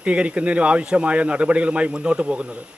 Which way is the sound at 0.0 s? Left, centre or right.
Right.